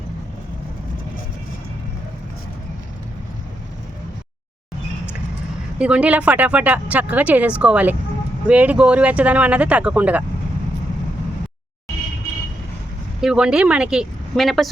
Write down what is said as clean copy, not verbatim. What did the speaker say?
ఇదిగోండి ఇలా ఫటాఫటా చక్కగా చేసేసుకోవాలి, వేడి గోరువెచ్చదనం అన్నది తగ్గకుండా. ఇదిగోండి మనకి మినప.